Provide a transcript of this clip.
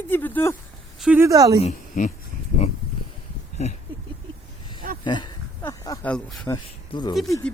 Dibi dur. Şunu da alayım. Al, dur oğlum. Dibi dibi.